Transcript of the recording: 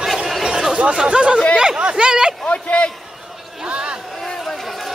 そうそうそうそうそう。オッケー。